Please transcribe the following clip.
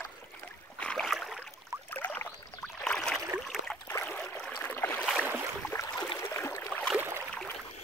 (no speech)